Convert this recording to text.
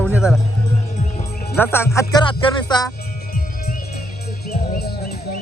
ये जरा. जा सांग, हात कर, हात कर नुसता.